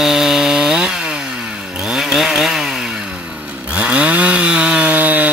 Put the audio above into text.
(no speech)